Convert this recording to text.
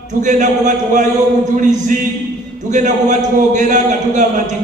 Tugenda kuba tuwaayo obujulizi, tugenda kuba twogera nga tugamba nti.